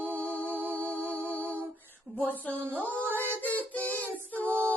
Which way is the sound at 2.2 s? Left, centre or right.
Left.